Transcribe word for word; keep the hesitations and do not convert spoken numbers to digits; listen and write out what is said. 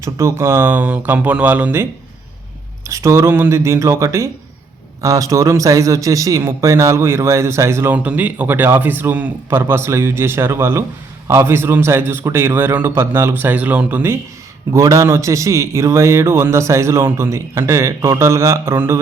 చుట్టూ compound wall ఉంది. Store room ఉంది దీంట్లో ఒకటి. ఆ store room size వచ్చేసి ముప్పై నాలుగు ఇరవై ఐదు సైజులో ఉంటుంది. ఒకటి ఆఫీస్ రూమ్ పర్పస్లో యూజ్ చేశారు వాళ్ళు. Office room size చూసుకుంటే ఇరవై రెండు పద్నాలుగు సైజులో ఉంటుంది. గోడాన్ వచ్చేసి ఇరవై ఏడు వంద సైజులో ఉంటుంది. అంటే టోటల్గా రెండు.